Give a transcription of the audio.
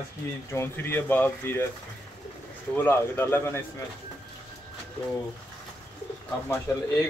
इसकी जौनसरी है, बाप भी है, तो वो ला के डाला मैंने इसमें। तो अब माशाल्लाह एक।